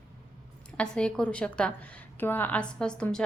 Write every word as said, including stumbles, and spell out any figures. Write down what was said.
असंही करू शकता. किंवा आसपास तुमच्या.